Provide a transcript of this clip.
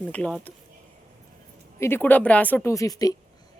Cloth. ఇది కూడా brasso 250.